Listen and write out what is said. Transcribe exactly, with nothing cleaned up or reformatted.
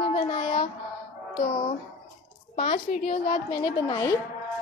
बनाया। तो पांच वीडियोस आज मैंने बनाई।